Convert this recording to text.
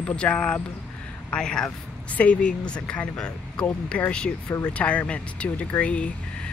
Job. I have savings and kind of a golden parachute for retirement to a degree.